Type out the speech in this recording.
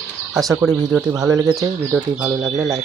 আশা করি ভিডিওটি ভালো লেগেছে। ভিডিওটি ভালো লাগলে লাইক।